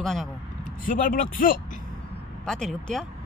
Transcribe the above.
가냐고. 스발블락스. 배터리 없대야?